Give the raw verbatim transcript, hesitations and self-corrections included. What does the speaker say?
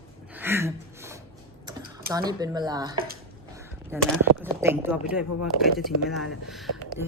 ตอนนี้เป็นเวลา เดี๋ยวนะ ก็จะแต่งตัวไปด้วยเพราะว่าใกล้จะถึงเวลาแล้วเดี๋ยว